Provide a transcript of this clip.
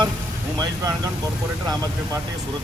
હું મહેશભાઈ અણગણ, કોર્પોરેટર, આમ આદમી પાર્ટી, સુરત.